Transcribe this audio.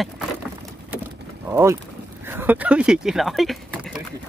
Ôi, thứ gì chứ nổi.